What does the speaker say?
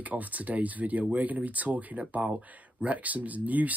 Of today's video, we're going to be talking about Wrexham's new